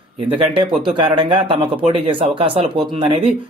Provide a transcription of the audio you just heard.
ఎందుకంటే పొత్తు కారణంగా తమకు పోటీ చేసే అవకాశాలు పోతుందనేది.